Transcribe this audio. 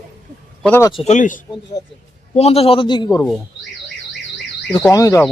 কত করছে? 40? 50 অত দিয়ে কি করবো, একটু কমই দাও।